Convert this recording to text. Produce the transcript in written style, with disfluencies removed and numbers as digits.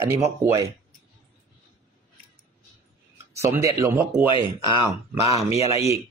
อันนี้พ่อกวย สมเด็จหลวงพ่อกวยอ้าวมามีอะไรอีก